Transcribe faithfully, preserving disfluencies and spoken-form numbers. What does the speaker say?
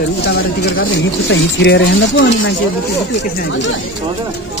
उताबाट टिकट काट्दा यहीँ खुट्टा यहीँ छिरेर हेर्न पो अनि मान्छे बुटी बुटी एकैछिन आइपुग्छ।